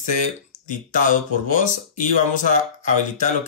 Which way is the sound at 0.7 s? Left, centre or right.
Left.